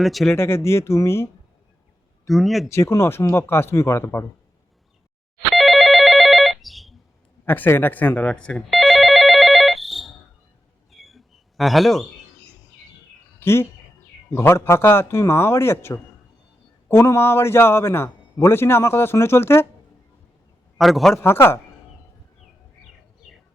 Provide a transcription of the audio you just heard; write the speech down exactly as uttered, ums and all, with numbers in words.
ছেলেটাকে দিয়ে তুমি দুনিয়ার যে কোনো অসম্ভব কাজ তুমি করাতে পারো। এক সেকেন্ড, এক সেকেন্ড দাঁড়াও, এক সেকেন্ড। হ্যাঁ হ্যালো, কি ঘর ফাঁকা, তুমি মামা বাড়ি যাচ্ছ? কোনো মামা বাড়ি যাওয়া হবে না, বলেছি না আমার কথা শুনে চলতে। আর ঘর ফাঁকা?